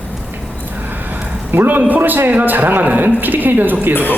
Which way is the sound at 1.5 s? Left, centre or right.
Right.